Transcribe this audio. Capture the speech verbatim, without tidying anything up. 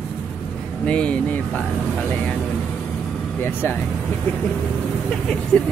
Nih, nih Pak Balik anu nih. Biasa.